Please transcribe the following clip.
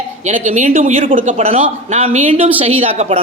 எனக்கு மீண்டும் உயிர் கொடுக்கப்படணும், நான் மீண்டும் ஷஹீதாக்கப்படணும்.